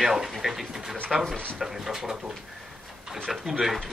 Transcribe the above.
Материалов никаких не предоставлено со стороны прокуратуры. То есть откуда эти